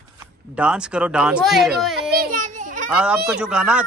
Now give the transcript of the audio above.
Dance करो, dance फिर। आपको जो गाना।